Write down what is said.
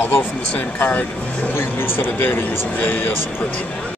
Although from the same card, complete new set of data using the AES encryption.